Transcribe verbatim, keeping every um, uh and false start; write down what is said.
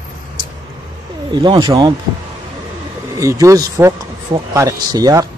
Il enjambe، يجوز فوق فوق طريق السيار.